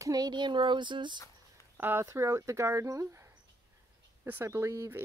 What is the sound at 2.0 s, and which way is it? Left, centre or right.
Speech, right.